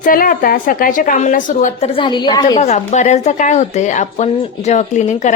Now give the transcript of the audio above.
चला, आता सकाळच्या कामांना सुरुवात तर झालेली आहे. बघा, बऱ्याचदा काय होते, आपण जेव्हा क्लिनिंग करायला